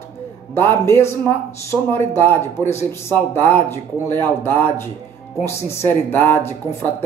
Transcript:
Dá a mesma sonoridade, por exemplo, saudade com lealdade, com sinceridade, com fraternidade.